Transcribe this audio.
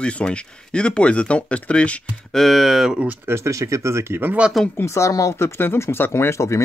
Posições. E depois, então, as três chaquetas aqui. Vamos lá então começar, malta. Portanto, vamos começar com esta, obviamente.